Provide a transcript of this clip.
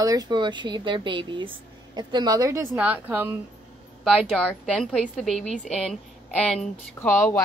Mothers will retrieve their babies. If the mother does not come by dark, then place the babies in and call.